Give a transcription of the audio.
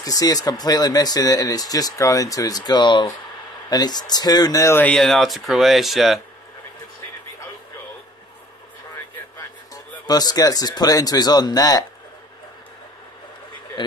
Casillas completely missing it, and it's just gone into his goal. And it's 2-0 here now to Croatia. Busquets has put it into his own net. And